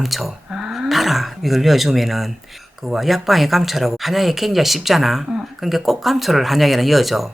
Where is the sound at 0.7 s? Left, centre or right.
Centre.